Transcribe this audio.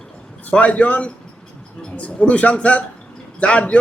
6 জন পুরুষ আনসার, 4 জন।